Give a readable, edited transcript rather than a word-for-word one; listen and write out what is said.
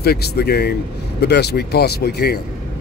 Fix the game the best we possibly can.